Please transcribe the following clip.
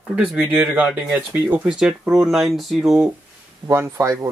Today's video regarding HP OfficeJet Pro 9015.